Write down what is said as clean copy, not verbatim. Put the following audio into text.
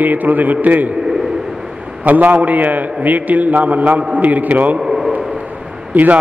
தொழுதுவிட்டு அல்லாஹ்வுடைய வீட்டில் நாம் எல்லாம் கூடியிருக்கிறோம். இது.